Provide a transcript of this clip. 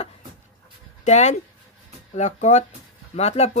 tan र cut मतलब।